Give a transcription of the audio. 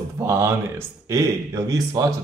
12. Ej, jel vi shvaćate?